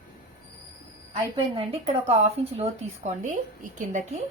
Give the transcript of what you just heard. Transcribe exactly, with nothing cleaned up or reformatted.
అయిపోయిందండి. ఇక్కడ ఒక హాఫ్ ఇంచ్ లో తీసుకోండి ఈ కిందకి.